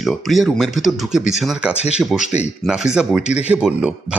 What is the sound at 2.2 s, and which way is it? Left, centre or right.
Speech, left.